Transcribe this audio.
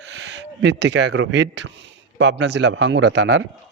মৃত্তিকা অ্যাগ্রোফিড, পাবনা জেলা ভাঙ্গুড়া থানার।